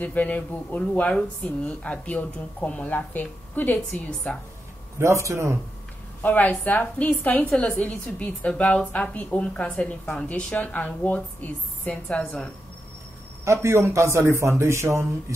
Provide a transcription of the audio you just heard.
The Venerable Oluwarotimi Abiodun Komolafe. Good day to you, sir. Good afternoon. All right, sir. Please, can you tell us a little bit about Happy Home Counseling Foundation and what it centers on? Happy Home Counseling Foundation is